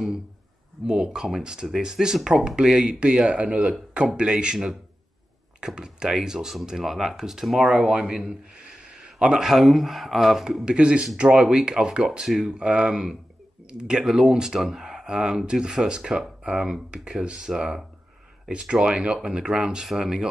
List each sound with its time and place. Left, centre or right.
0.8 s speech: centre
5.8 s speech: centre
10.6 s speech: centre
18.5 s speech: centre